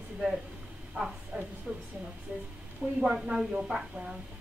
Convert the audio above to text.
To us as response team officers, we won't know your background.